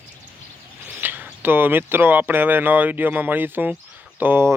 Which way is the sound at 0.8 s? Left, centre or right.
Right.